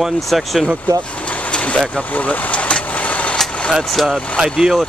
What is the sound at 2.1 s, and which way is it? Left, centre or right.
Speech, left.